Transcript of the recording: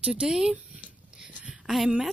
Today I met